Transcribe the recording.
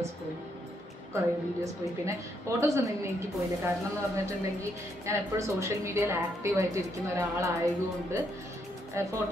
പോയി, കുറേ വീഡിയോസ് പോയി. പിന്നെ ഫോട്ടോസൊന്നും എനിക്ക് പോയില്ല. കാരണം എന്ന് പറഞ്ഞിട്ടുണ്ടെങ്കിൽ ഞാൻ എപ്പോഴും സോഷ്യൽ മീഡിയയിൽ ആക്റ്റീവായിട്ടിരിക്കുന്ന ഒരാളായതുകൊണ്ട്. ഫോട്ടോ.